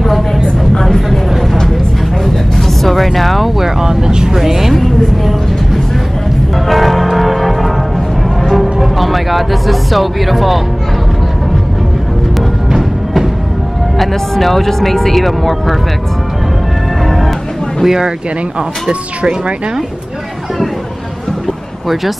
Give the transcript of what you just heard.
So right now we're on the train. Oh my god, this is so beautiful. And the snow just makes it even more perfect. We are getting off this train right now. We're just